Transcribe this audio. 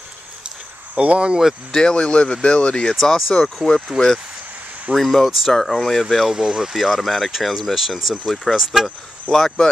Along with daily livability, it's also equipped with remote start, only available with the automatic transmission. Simply press the lock button.